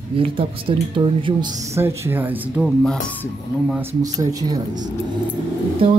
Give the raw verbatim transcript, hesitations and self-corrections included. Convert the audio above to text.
E ele tá custando em torno de uns sete reais, no máximo, no máximo sete reais. Então